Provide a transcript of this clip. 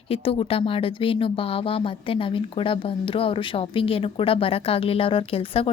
ಇತ್ತು, ಊಟ ಮಾಡಿದ್ವಿ. ಇನ್ನು ಭಾವ ಮತ್ತು ನವೀನ್ ಕೂಡ ಬಂದರು. ಅವರು ಶಾಪಿಂಗ್ ಏನು ಕೂಡ ಬರೋಕ್ಕಾಗಲಿಲ್ಲ, ಅವ್ರವ್ರ ಕೆಲಸಗಳು.